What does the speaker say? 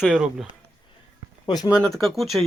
Що я роблю? Ось в мене така куча.